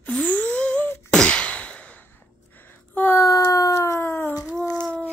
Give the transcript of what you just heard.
Whoa, whoa.